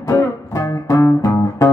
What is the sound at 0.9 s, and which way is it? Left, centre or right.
Music, left.